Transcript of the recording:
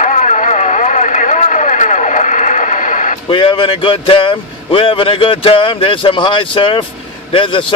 We're having a good time. We're having a good time. There's some high surf. There's a